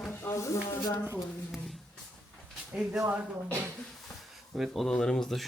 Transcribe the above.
Bunlardan koydum. Evde vardı onlar. Evet, odalarımız da şu.